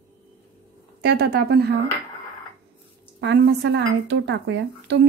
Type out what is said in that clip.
त्यात आता आपण हा पान मसाला आहे तो टाकूया. तो मी